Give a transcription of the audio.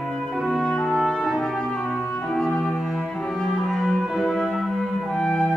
(no speech)